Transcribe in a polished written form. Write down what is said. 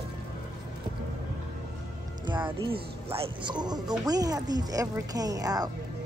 You all, these like, when have these ever came out?